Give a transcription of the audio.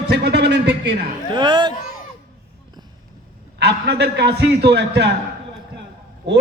কথা বলেন ঠিক কিনা? আপনাদের কাছেই তো একটা।